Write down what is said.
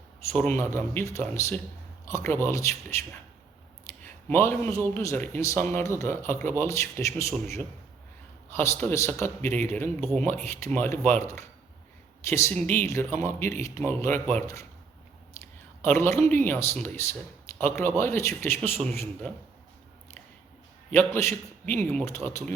Sorunlardan bir tanesi akrabalı çiftleşme. Malumunuz olduğu üzere insanlarda da akrabalı çiftleşme sonucu hasta ve sakat bireylerin doğma ihtimali vardır. Kesin değildir ama bir ihtimal olarak vardır. Arıların dünyasında ise akrabayla çiftleşme sonucunda yaklaşık 1000 yumurta atılıyor.